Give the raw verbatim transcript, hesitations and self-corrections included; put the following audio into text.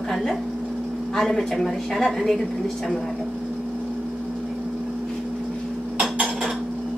ካለ አለመጨመር ይሻላል። እኔ ግን ትንሽ ጨምራለሁ።